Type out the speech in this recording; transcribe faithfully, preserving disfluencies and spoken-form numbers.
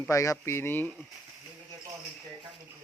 ไปครับปีนี้ นี่ไม่ใช่ก้อนหนึ่งเจครับ.